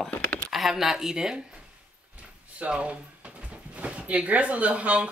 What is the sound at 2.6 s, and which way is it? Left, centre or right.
Speech, right.